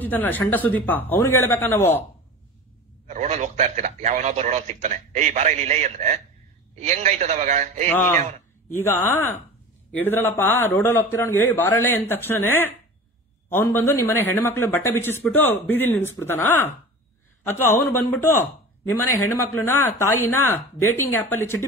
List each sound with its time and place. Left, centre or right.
0.0 s a man's voice: centre
3.1 s a man's voice: right
7.9 s a man's voice: centre
19.0 s a man's voice: centre